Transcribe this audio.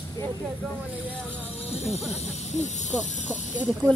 Es que cómo le llegan a uno. Disculpe.